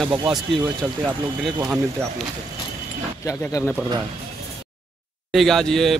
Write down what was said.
बकवास किए हुए चलते आप लोग डायरेक्ट वहाँ मिलते हैं आप लोग से। क्या क्या करने पड़ रहा है। ठीक है, आज ये।